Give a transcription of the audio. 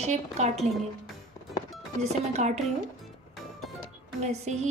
Shape काट लेंगे, जैसे मैं काट रही हूँ वैसे ही।